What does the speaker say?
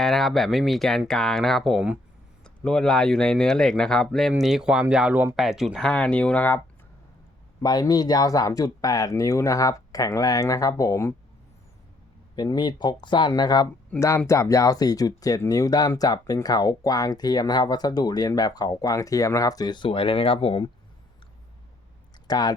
นะครับ แบบไม่มีแกนกลางนะครับผม ลวดลายอยู่ในเนื้อเหล็กนะครับ เล่มนี้ความยาวรวม 8.5 นิ้วนะครับ ใบมีดยาว 3.8 นิ้วนะครับ แข็งแรงนะครับผม เป็นมีดพกสั้นนะครับ ด้ามจับยาว 4.7 นิ้ว ด้ามจับเป็นเขากวางเทียมนะครับ วัสดุเลียนแบบเขากวางเทียมนะครับ สวยๆเลยนะครับผม การ